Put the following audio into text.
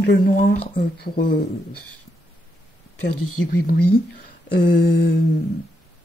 Noir pour faire des zigouigouis.